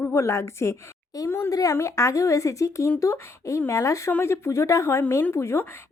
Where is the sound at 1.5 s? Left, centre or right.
Left.